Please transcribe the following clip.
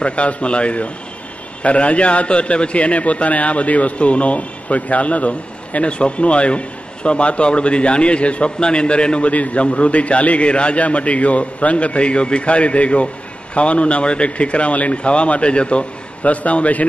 પ્રકાશમાં લાવી દો. કારણ રાજા હતો એટલે પછી એને પોતાને આ બધી વસ્તુઓનો કોઈ ખ્યાલ નહોતો. એને સ્વપ્ન આવ્યું. આ તો આપણે બધી જાણીએ છીએ. સ્વપ્નની અંદર એનું બધી સમૃદ્ધિ ચાલી ગઈ, રાજા મટી ગયો, રંગ થઈ ગયો, ભિખારી થઈ ગયો. ખાવાનું ના મળે એટલે ઠીકરામાં લઈને ખાવા માટે જતો, રસ્તામાં બેસીને.